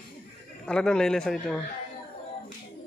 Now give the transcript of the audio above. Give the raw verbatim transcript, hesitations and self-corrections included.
अलग ले ले सभी तो।